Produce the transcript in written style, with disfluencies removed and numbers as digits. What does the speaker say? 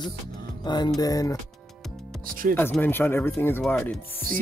And then, strip. As mentioned, everything is wired in